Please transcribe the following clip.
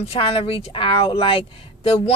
Trying to reach out. Like, the